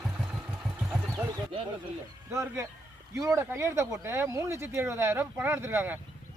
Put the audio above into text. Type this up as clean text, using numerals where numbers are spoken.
இதோ இருக்கு. இவரோட கையெழுத்தை போட்டு 3,70,000 ரூபாய் பணம் எடுத்திருக்காங்க.